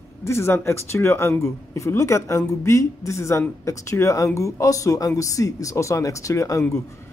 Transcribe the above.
This is an exterior angle. If you look at angle B, this is an exterior angle. Also, angle C is also an exterior angle.